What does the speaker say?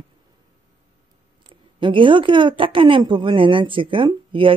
여기 흙 닦아낸 부분에는 지금 유약.